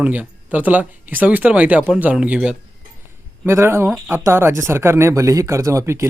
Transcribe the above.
घ्या. तर चला, ही सविस्तर माहिती आपण जाणून घेऊयात. मित्रांनो, आता राज्य सरकारने भलेही कर्जमाफी केली.